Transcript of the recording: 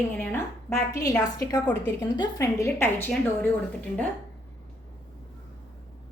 ഇങ്ങനെയാണ്. ബാക്കിൽ ഇലാസ്റ്റിക്കാണ് കൊടുത്തിരിക്കുന്നത്. ഫ്രണ്ടിൽ ടൈ ചെയ്യാൻ ഡോറി കൊടുത്തിട്ടുണ്ട്.